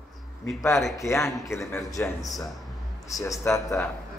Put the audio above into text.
Mi pare che anche l'emergenza sia stata.